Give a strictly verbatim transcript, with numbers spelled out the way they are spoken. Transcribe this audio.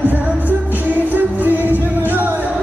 ทำทุกทีทุกทีที่มัน